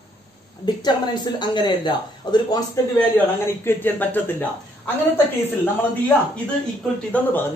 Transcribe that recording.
ഡിറ്റർമിനൻസിൽ അങ്ങനെയല്ല, അതൊരു constant value ആണ്, അങ്ങനെ ഇക്വേറ്റ് ചെയ്യാൻ പറ്റത്തില്ല. അങ്ങനത്തെ കേസിൽ നമ്മൾ എന്ത് ചെയ്യാം? ഇത് ഈക്വൽ ടു ഇതെന്ന് പറഞ്ഞ്.